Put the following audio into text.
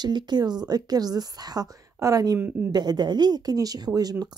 اللي كيرزي الصحة راني مبعد عليه، كاينين شي حوايج.